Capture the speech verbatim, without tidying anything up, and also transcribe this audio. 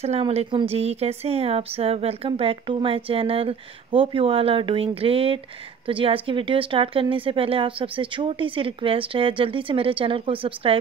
अस्सलाम वालेकुम जी, कैसे हैं आप सब। Welcome back to my channel. Hope you all are doing great. तो जी आज की वीडियो स्टार्ट करने से पहले आप सबसे छोटी सी रिक्वेस्ट है, जल्दी से मेरे चैनल को सब्सक्राइब।